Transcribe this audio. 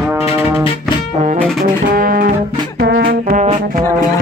(no speech)